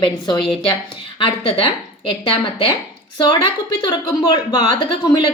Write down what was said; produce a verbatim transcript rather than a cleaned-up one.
Benzoate. അടുത്തത് എട്ടാമത്തെ, soda കുപ്പി തുറക്കുമ്പോൾ വാതക കുമിള.